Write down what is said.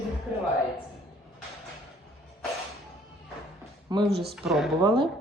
Відкривається. Ми вже спробували.